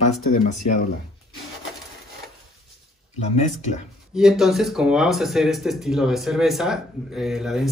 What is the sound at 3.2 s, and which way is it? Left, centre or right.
Speech, left.